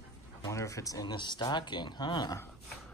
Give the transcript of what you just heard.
I wonder if it's in the stocking, huh?